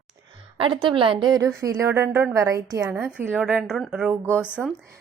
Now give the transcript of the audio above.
അടുത്ത പ്ലാന്റ് ഒരു ഫിലോഡെൻഡ്രോൺ വെറൈറ്റിയാണ്. ഫിലോഡെൻഡ്രോൺ റൂഗോസം.